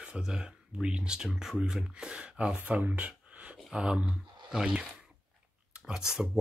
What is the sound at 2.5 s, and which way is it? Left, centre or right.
Speech, right.